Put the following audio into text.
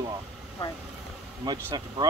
Long. Right. You might just have to brush.